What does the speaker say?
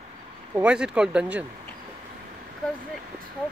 Why is it called dungeon? Because it's